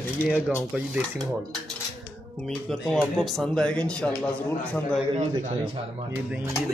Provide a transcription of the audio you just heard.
ये है गांव का ये देसी माहौल। उम्मीद करता हूँ आपको पसंद आएगा, इंशाअल्लाह ज़रूर पसंद आएगा। ये देखें आप, ये दही, ये।